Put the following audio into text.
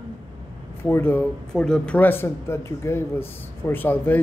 For the present that you gave us for salvation.